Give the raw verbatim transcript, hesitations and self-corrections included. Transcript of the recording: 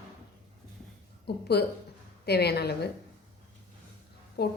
உப்பு தேவையான அளவு. போட்டு.